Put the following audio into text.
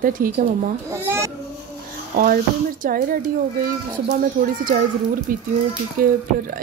ठीक है मम्मा। और फिर मेरी चाय रेडी हो गई। सुबह मैं थोड़ी सी चाय ज़रूर पीती हूँ क्योंकि फिर।